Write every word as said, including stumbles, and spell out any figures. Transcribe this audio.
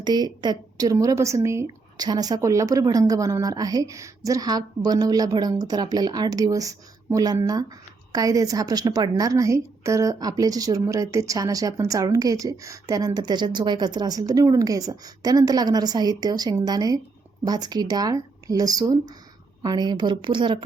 ते त्या चिरमुऱ्यापासून मी छान असा कोल्हापुरी भडंग बनवणार आहे. जर हा बनवला भडंग तर आपल्याला आठ दिवस मुलांना काय द्यायचा हा प्रश्न पडणार नाही. तर आपले जे चिरमुरे आहेत ते छान असे आपण चाळून घ्यायचे. त्यानंतर त्याच्यात जो काही कचरा असेल तो निवडून घ्यायचा. त्यानंतर लागणारं साहित्य शेंगदाणे, भाजकी डाळ, लसूण आणि भरपूर सारा.